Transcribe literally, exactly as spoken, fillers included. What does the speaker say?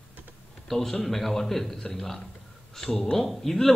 Thousand megawatt இருக்குது, சரிங்களா? So இதில்.